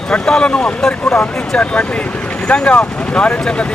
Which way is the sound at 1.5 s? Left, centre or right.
Left.